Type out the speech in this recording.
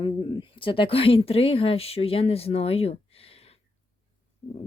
Це така інтрига, що я не знаю.